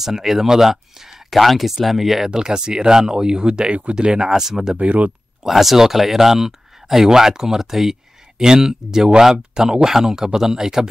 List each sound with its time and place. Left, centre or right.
0.0 s speech: centre
1.3 s speech: centre
2.3 s speech: right
4.3 s speech: centre
4.7 s speech: right
5.4 s speech: centre